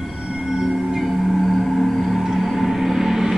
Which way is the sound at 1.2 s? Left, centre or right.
Centre.